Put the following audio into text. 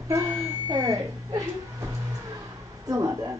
All right. Still not done.